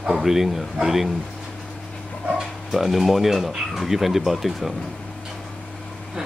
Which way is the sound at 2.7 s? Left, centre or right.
Centre.